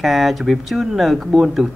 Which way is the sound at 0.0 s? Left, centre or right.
Centre.